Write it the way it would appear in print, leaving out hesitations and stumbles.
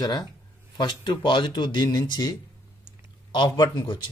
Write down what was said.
First positive దీని నుంచి of బటన్కి వచ్చింది.